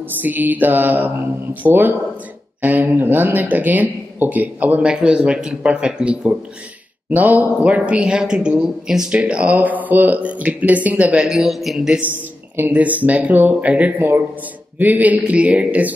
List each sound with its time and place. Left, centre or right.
0.2 s speech: right
7.1 s a man's voice: right; by 12.0 s centre
12.5 s speech: right